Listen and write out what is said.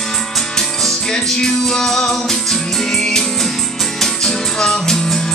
Schedule to leave tomorrow.